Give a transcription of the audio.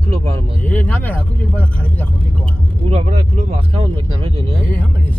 Кулоб бармад. Э, намера, куҷо бада қариби дахона мекунам. Ура барои Кулоб маҳкам мекунам, медонӣ? Э, ҳама.